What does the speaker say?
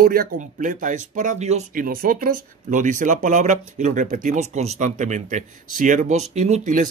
Gloria completa es para Dios y nosotros, lo dice la palabra y lo repetimos constantemente, siervos inútiles.